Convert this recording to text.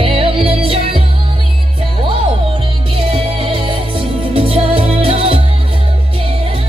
없는 젊음이 타오르게 지금처럼 너와 함께.